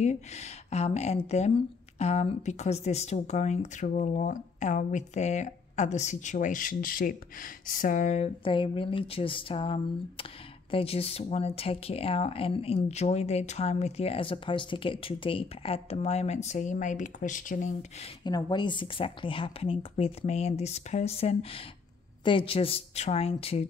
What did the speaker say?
You and them, because they're still going through a lot with their other situationship. So they really just, they just want to take you out and enjoy their time with you as opposed to get too deep at the moment. So you may be questioning, you know, what is exactly happening with me and this person. They're just trying to